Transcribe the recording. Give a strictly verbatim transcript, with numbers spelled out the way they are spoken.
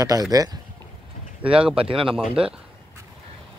Start ஆகுது. இதுக்காக பார்த்திங்கன்னா நம்ம வந்து.